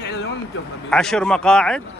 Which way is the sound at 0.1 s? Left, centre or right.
Left.